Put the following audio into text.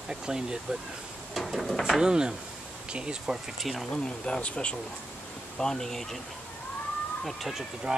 I cleaned it, but it's aluminum. Can't use PAR15 on aluminum without a special bonding agent. I touch up the dry.